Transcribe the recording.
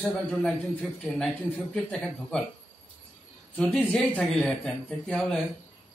7 to 1950, 1950ত তেখেত ঢুকাল। যদি জীয়াই থাকিলেহেঁতেন, তেতিয়াহ'লে।